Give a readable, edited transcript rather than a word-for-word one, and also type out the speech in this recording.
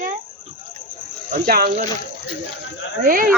आमच्या अंगाला.